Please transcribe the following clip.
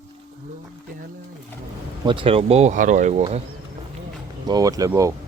વછેરો બહુ સારો આવ્યો હે, બહુ એટલે બહુ.